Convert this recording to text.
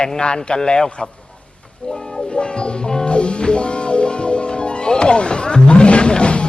งงานกันแล้วครับ โอ้